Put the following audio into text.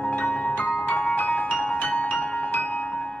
(no speech)